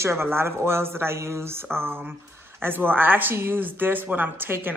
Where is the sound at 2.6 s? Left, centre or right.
Right.